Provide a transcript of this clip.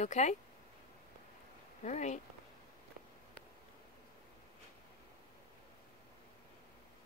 Okay? All right.